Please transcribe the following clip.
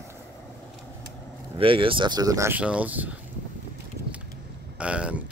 Vegas after the Nationals, and